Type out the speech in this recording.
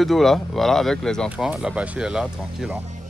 D'eau là, voilà, avec les enfants, la bâchée est là, tranquille. Hein.